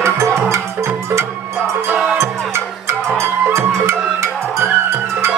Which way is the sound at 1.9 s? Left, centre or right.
Centre.